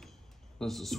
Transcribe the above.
This is